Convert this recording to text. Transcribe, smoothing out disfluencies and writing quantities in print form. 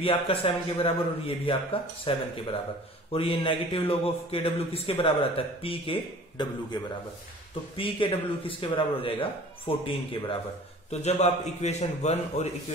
भी आपका 7 के बराबर और ये भी आपका 7 के बराबर, और ये negative log of Kw किसके बराबर आता है, PKW के बराबर। तो PKW किसके बराबर हो जाएगा, 14 के बराबर। तो जब आप इक्वेशन 1 और